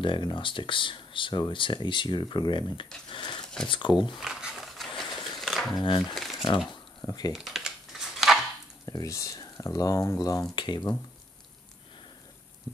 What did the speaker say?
Diagnostics. So it's a ECU reprogramming. That's cool. And oh, okay. There's a long, long cable.